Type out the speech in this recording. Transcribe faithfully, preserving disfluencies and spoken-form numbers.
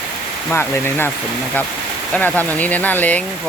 มากเลยในหน้าฝนนะครับก็น่าทำอย่างนี้ในหน้าแล้งพอ